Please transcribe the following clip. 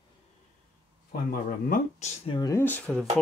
Find my remote, there it is for the